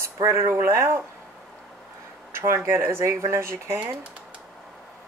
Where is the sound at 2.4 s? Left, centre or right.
Right.